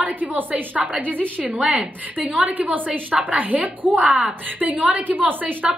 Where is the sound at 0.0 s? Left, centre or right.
Right.